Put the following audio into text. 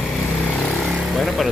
Bueno, pero